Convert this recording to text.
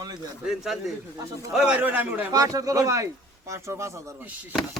দেন চাল দেন। ওই ভাই রোন, আমি উড়াই। 500 কত ভাই? 500 5000 ভাই।